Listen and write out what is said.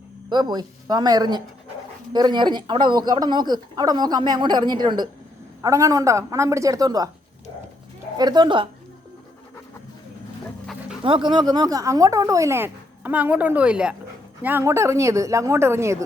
ഓ പോയി. അമ്മ എറിഞ്ഞ് എറിഞ്ഞ് എറിഞ്ഞ്. അവിടെ നോക്ക്, അവിടെ നോക്ക്, അവിടെ നോക്ക്. അമ്മ അങ്ങോട്ട് എറിഞ്ഞിട്ടുണ്ട്. അവിടെ കാണുന്നുണ്ടോ? മണം പിടിച്ച് എടുത്തോണ്ട് വാ, എടുത്തോണ്ട് വാ. നോക്ക് നോക്ക് നോക്ക്. അങ്ങോട്ട് കൊണ്ടുപോയില്ല ഞാൻ. അമ്മ അങ്ങോട്ട് കൊണ്ടുപോയില്ല. ഞാൻ അങ്ങോട്ട് എറിഞ്ഞത്, ഇല്ല അങ്ങോട്ട് എറിഞ്ഞത്.